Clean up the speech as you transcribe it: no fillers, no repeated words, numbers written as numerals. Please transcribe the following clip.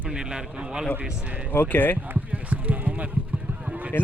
எல்லாருக்கும் volunteers. Okay. Mohammed.